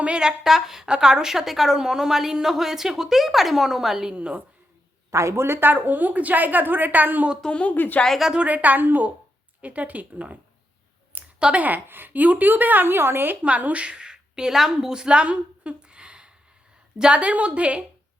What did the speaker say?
একটা কারোর সাথে কারোর মনোমালিন্য হয়েছে, হতেই পারে মনোমালিন্য, তাই বলে তার অমুক জায়গা ধরে টানবো, তমুক জায়গা ধরে টানবো, এটা ঠিক নয়। তবে হ্যাঁ, ইউটিউবে আমি অনেক মানুষ পেলাম, বুঝলাম, যাদের মধ্যে